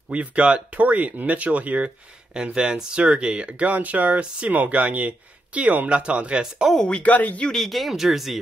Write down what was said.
We've got Torrey Mitchell here, and then Sergei Gonchar, Simon Gagné, Guillaume Latendresse. Oh, we got a UD game jersey.